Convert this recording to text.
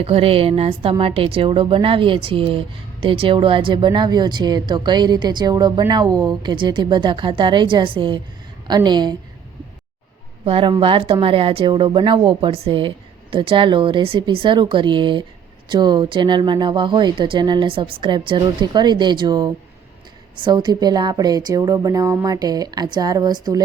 ઘરે નાસ્તા માટે ચેવડો બનાવીએ છીએ. તે ચેવડો આજે બનાવ્યો છે, તો કઈ રીતે ચેવડો બનાવવો કે જેથી બધા ખાતા રહી જશે અને વારંવાર તમારે આ ચેવડો બનાવવો પડશે. તો ચાલો રેસીપી શરૂ કરીએ. જો ચેનલમાં નવા હોય તો ચેનલને સબસ્ક્રાઈબ જરૂરથી કરી દેજો. સૌથી પહેલાં આપણે ચેવડો બનાવવા માટે આ ચાર વસ્તુ.